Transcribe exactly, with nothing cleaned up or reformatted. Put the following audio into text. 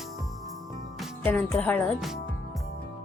त्यानंतर हळद.